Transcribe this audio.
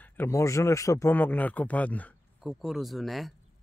Jel može nešto pomogne ako padne? Kukuruzu ne.